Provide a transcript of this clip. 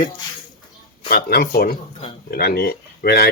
ปัดน้ำฝนอยู่ด้านนี้ เวลา